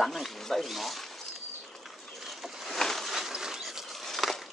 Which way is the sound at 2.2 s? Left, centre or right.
Centre.